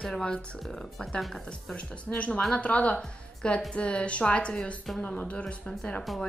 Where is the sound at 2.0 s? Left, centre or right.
Left.